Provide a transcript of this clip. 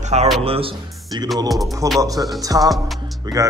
Powerlifts. You can do a little pull-ups at the top. We got